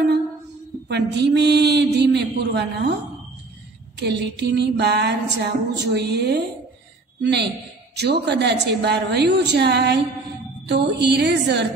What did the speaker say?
પણ ધીમે ધીમે પૂરવાના હો, કે લીટીની બહાર જવું જોઈએ નહીં. જો કદાચ એ બહાર વયું જાય તો ઇરેઝર.